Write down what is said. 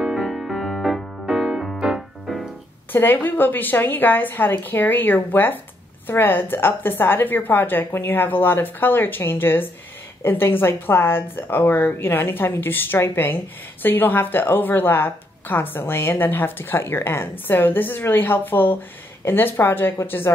Today we will be showing you guys how to carry your weft threads up the side of your project when you have a lot of color changes in things like plaids or, you know, anytime you do striping, so you don't have to overlap constantly and then have to cut your ends. So this is really helpful in this project, which is